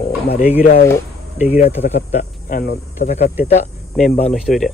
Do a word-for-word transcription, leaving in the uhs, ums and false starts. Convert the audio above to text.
まあ、レギュラーを、レギュラー戦った、あの、戦ってたメンバーの一人で。